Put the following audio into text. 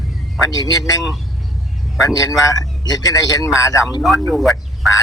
ฝันอีกนิดนึง ฝันเห็นว่า เห็นจังได๋เห็นหมาดำนอนอยู่วัด หมา